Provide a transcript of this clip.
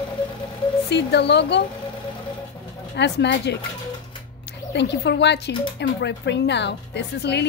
See the logo? That's magic. Thank you for watching EmbroiPrint Now. This is Lily.